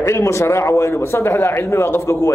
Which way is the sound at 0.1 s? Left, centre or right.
Left.